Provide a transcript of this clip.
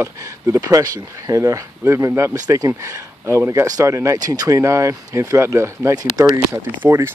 The Depression. And if I'm not mistaken, when it got started in 1929 and throughout the 1930s, 1940s.